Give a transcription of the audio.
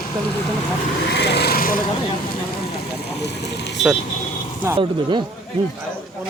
Sir. না, ওটা দেবে। হুম।